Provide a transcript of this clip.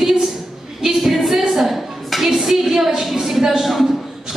Принц, есть принцесса, и все девочки всегда ждут.